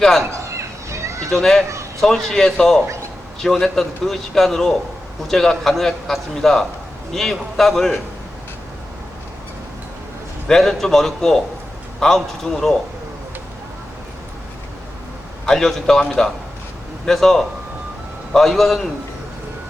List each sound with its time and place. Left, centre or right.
0.5 s children playing: right
1.3 s a man's voice: centre
10.5 s a man's voice: centre
15.4 s a man's voice: centre